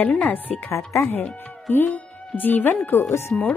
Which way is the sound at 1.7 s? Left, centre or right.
Left.